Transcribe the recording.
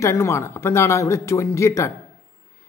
ടണ്ണുമാണ്. അപ്പം എന്താണ് ഇവിടെ 20 ടൺ.